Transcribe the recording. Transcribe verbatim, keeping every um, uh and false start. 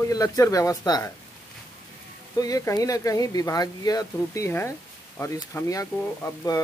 ये लच्चर व्यवस्था है। तो ये कहीं ना कहीं विभागीय त्रुटि है और इस खामियां को अब।